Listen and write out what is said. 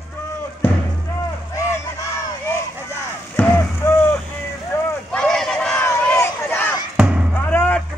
1, 2, 3, 4। 1 2 3 4। Bharat.